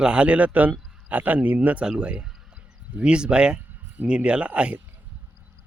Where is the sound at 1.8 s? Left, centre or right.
Centre.